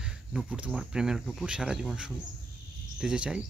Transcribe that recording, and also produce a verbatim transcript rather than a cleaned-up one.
নূপুর তোমার প্রেমের নূপুর সারা জীবন শুনতে যে চাই।